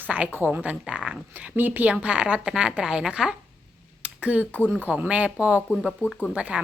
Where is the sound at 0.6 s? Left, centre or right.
Centre.